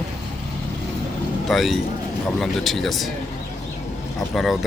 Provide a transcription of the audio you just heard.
তাই ভাবলাম যে ঠিক আছে, আপনারাও।